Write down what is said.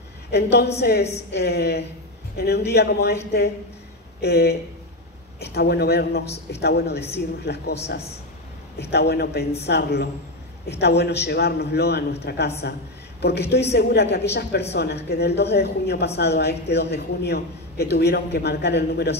Entonces, en un día como este, está bueno vernos, está bueno decirnos las cosas, está bueno pensarlo, está bueno llevárnoslo a nuestra casa, porque estoy segura que aquellas personas que del 2 de junio pasado a este 2 de junio que tuvieron que marcar el número